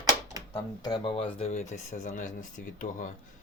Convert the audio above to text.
Там треба вас дивитися в залежності від того,